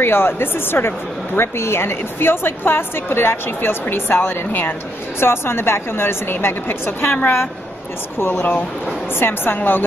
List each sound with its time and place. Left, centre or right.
0.0 s speech: left
5.2 s speech: left
9.2 s speech: left